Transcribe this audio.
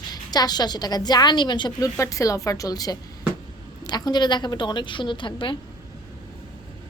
480 টাকা। যা নেবেন সব লুটপাট সেল অফার চলছে। এখন যেটা দেখাবে এটা অনেক সুন্দর থাকবে।